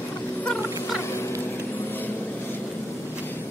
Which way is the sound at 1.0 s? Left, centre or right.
Left.